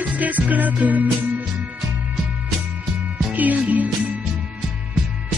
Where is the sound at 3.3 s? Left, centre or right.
Right.